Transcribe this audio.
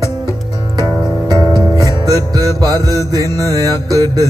හිතට බර දෙන යකඩ.